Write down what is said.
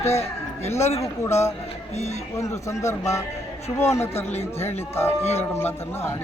ಎಲ್ಲರಿಗೂ ಕೂಡ ಈ ಒಂದು ಸಂದರ್ಭ ಶುಭವನ್ನು ತರಲಿ ಅಂತ ಹೇಳುತ್ತಾ ಈ ಎರಡು ಮಾತನ್ನು ಆಡಿ.